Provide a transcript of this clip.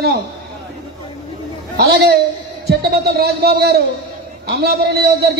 అలాగే చిట్టబత్తుల రాజబాబు గారు అమలాపురం నియోజకవర్గ.